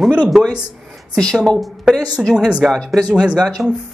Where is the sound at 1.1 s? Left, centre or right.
Centre.